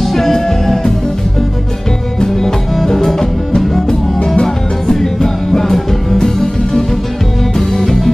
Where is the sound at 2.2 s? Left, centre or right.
Centre.